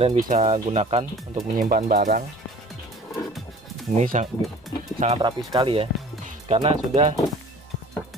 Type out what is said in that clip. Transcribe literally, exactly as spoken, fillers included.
Kalian bisa gunakan untuk menyimpan barang. Ini sang-, sangat rapi sekali ya, karena sudah.